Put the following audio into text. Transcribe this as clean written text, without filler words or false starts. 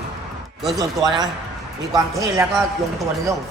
โดยส่วนตัวนะ มีความเท่แล้วก็ลงตัวในเรื่องของ